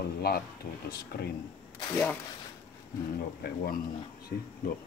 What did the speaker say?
A lot to the screen. Yeah. Look, like one more. See? Look.